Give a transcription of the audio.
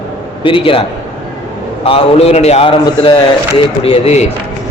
பிரிக்கிறாங்க. ஒழுவினுடைய ஆரம்பத்தில் செய்யக்கூடியது.